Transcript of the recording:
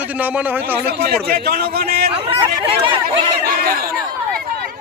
যদি না মানা হয় তাহলে কি করবেন? জনগণের।